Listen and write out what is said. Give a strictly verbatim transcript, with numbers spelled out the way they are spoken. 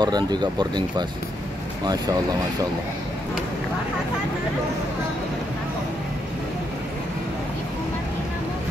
Dan juga boarding pass. Masya Allah, Masya Allah.